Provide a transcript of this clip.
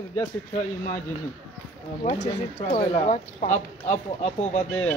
Just try imagine. What is it called? What park? Up over there.